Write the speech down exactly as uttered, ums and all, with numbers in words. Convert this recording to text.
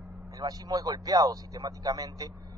El batllismo es golpeado sistemáticamente.